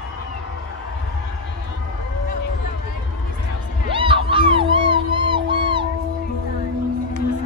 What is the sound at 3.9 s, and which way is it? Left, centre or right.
Music, centre.